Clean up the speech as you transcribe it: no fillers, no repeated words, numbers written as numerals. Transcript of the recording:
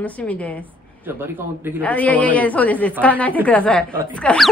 楽しみです。じゃあバリカンをできるだけいやいやいや、そうですね。使わないでください。使